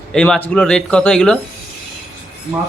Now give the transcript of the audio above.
এই মাছগুলোর রেট কত এগুলো? মাছ।